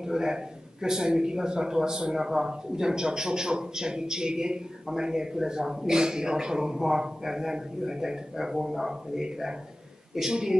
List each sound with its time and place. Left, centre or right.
0.0 s a man's voice: centre